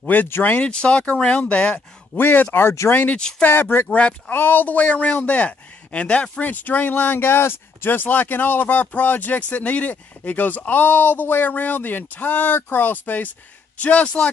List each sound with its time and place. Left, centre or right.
0.0 s speech: left
0.6 s speech: centre
2.1 s speech: left
2.9 s speech: left
4.3 s speech: left